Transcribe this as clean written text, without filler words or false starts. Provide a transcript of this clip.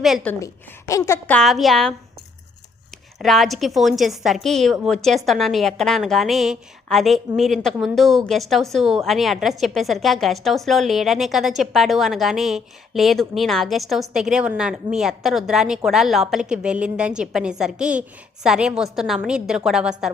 వెళ్తుంది. ఇంకా కావ్య రాజుకి ఫోన్ చేసేసరికి వచ్చేస్తున్నాను ఎక్కడ అనగానే, అదే మీరు ఇంతకుముందు గెస్ట్ హౌస్ అని అడ్రస్ చెప్పేసరికి ఆ గెస్ట్ హౌస్లో లేడనే కదా చెప్పాడు అనగానే, లేదు నేను ఆ గెస్ట్ హౌస్ దగ్గరే ఉన్నాను, మీ అత్త రుద్రాన్ని కూడా లోపలికి వెళ్ళిందని చెప్పనేసరికి సరే వస్తున్నామని ఇద్దరు కూడా వస్తారు.